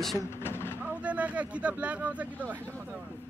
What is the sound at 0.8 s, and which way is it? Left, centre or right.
Speech, centre.